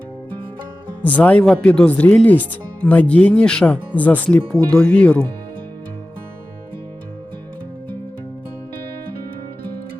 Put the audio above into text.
Зайва підозрілість надійніша за сліпу довіру.